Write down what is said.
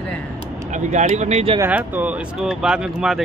अभी गाड़ी पर नहीं जगह है तो इसको बाद में घुमा देंगे।